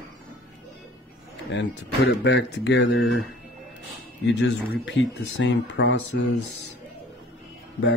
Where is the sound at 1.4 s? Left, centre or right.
Left.